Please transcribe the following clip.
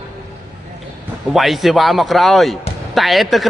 វាយសេវាមកក្រោយតែទៅ។